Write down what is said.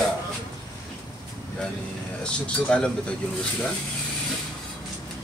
يعني السكسك علم بتاع جنوب السودان.